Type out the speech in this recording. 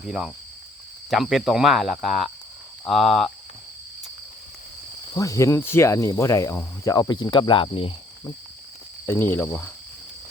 พี่น้อง จำเป็นต้องมาแล้วก็ โอ้ยเห็นเชี่ยอันนี้บ่ได้เอาจะเอาไปกินกับลาบนี่มัน ไอ้นี่แล้วบ่